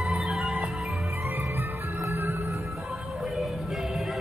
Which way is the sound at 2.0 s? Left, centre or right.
Right.